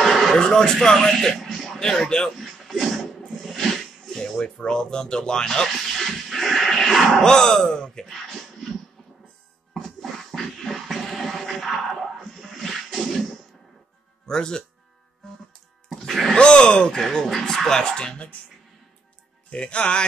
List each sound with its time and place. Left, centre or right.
0.0 s a sound: centre
0.4 s speech: centre
1.8 s speech: centre
2.3 s music: centre
3.3 s a sound: centre
4.4 s speech: centre
8.1 s a sound: centre
9.8 s a sound: centre
14.2 s speech: centre
15.9 s music: centre
16.3 s speech: left
17.3 s speech: centre
17.6 s speech: centre
19.5 s speech: left